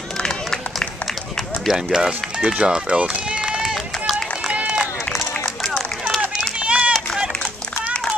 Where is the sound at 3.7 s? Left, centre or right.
Centre.